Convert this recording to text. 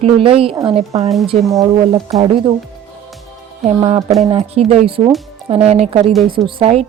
એટલું લઈ અને પાણી જે મોળું અલગ કાઢ્યું હતું એમાં આપણે નાખી દઈશું અને એને કરી દઈશું સાઈડ.